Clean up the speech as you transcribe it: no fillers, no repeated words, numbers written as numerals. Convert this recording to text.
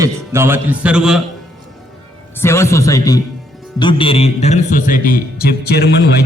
गावातील सर्व सेवा सोसायटी, दूध डेअरी, धरण सोसायटीचे चेअरमन, व्हाईस.